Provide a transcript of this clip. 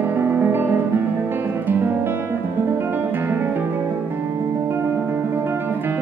(no speech)